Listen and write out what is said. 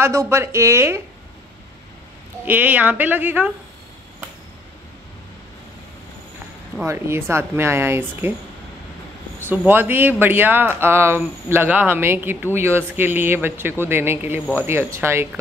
तो ऊपर ए यहाँ पे लगेगा और ये साथ में आया है इसके। बहुत ही बढ़िया लगा हमें कि 2 इयर्स के लिए बच्चे को देने के लिए बहुत ही अच्छा एक।